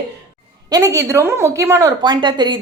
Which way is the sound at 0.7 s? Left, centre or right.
Centre.